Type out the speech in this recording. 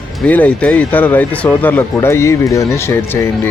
వీలైతే ఇతర రైతు సోదరులకు కూడా ఈ వీడియోని షేర్ చేయండి.